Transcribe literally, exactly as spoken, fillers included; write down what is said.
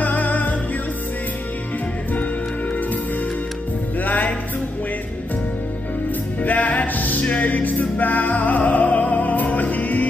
You see, like the wind that shakes about. He